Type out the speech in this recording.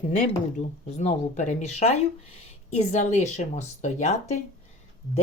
Не буду. Знову перемішаю і залишимо стояти.